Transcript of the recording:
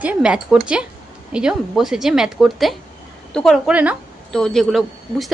Math করছে, এই যে বসেছে ম্যাথ করতে। তো করো, করে নাও। তো যেগুলো বুঝতে।